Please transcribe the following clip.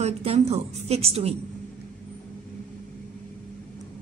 For example, fixed wing.